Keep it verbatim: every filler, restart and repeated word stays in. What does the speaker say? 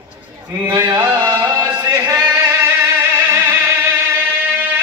नया से है।